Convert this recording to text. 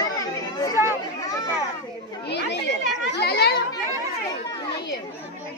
ये नहीं है, नहीं है।